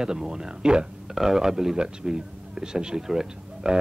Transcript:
More now. Yeah, I believe that to be essentially correct.